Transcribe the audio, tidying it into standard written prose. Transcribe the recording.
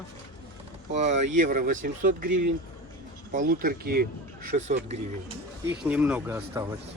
По евро 800 гривен, полуторки 600 гривен. Их немного осталось.